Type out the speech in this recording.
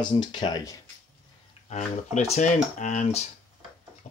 K. And I'm going to put it in and I'll